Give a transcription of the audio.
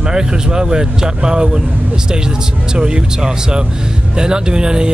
America as well, where Jack Bauer won the stage of the Tour of Utah. So they're not doing any.